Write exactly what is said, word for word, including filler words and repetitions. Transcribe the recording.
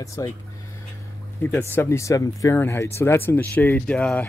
That's like, I think that's seventy-seven Fahrenheit. So that's in the shade uh,